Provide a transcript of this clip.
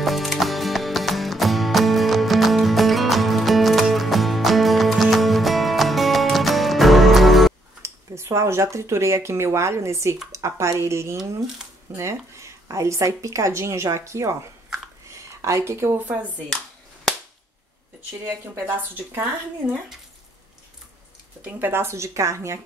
Pessoal, já triturei aqui meu alho nesse aparelhinho, né? Aí ele sai picadinho já aqui, ó. Aí, o que que eu vou fazer? Eu tirei aqui um pedaço de carne, né? Eu tenho um pedaço de carne aqui.